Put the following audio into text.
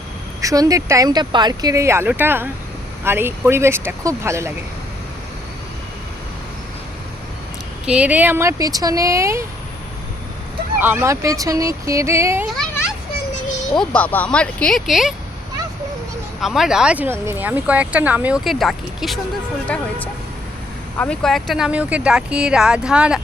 সন্ধ্যের টাইমটা পার্কের এই আলোটা আর এই পরিবেশটা খুব ভালো লাগে। কে রে আমার পেছনে? আমার পেছনে কে রে? ও বাবা, আমার কে কে? আমার রাজনন্দিনী। আমি কয়েকটা নামে ওকে ডাকি। কি সুন্দর ফুলটা হয়েছে। আমি কয়েকটা নামে ওকে ডাকি, রাধা।